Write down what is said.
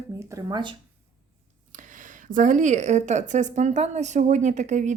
Мій тримач. Взагалі, це спонтанне сьогодні таке відео.